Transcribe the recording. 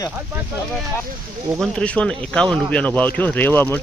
2951 રૂપિયાનો ભાવ થયો રેવા.